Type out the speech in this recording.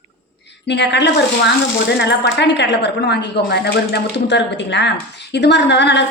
நீங்கள் கடலைப்பருப்பு வாங்கும்போது நல்லா பட்டாணி கடலைப்பருப்புன்னு வாங்கிக்கோங்க. இந்த முத்து முத்தாக இருக்குது பார்த்தீங்களா, இது மாதிரி இருந்தால் தான் நல்லா.